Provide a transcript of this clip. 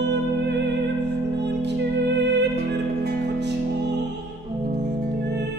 Non chied per cagion.